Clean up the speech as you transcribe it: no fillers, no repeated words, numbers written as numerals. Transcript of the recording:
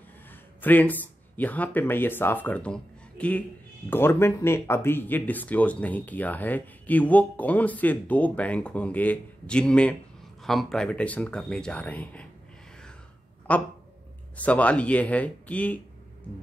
Friends, यहाँ पे मैं ये साफ कर दूं कि गवर्नमेंट ने अभी ये डिस्क्लोज नहीं किया है कि वो कौन से दो बैंक होंगे जिनमें हम प्राइवेटाइजेशन करने जा रहे हैं। अब सवाल ये है कि